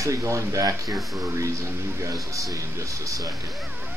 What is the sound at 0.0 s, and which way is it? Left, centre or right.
Speech, right.